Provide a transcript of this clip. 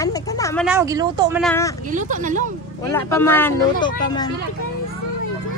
Ano kana man na, giluto man na. Giluto na long. Wala pa man, luto pa man.